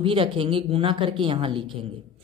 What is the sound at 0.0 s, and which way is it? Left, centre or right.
Speech, right.